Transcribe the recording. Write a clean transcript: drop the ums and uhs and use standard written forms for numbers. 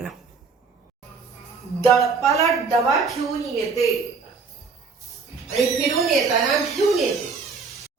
दळपाला डबा ठेवून येते आणि फिरून येताना घेऊन येते.